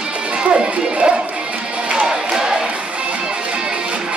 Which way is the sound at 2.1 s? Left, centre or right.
Right.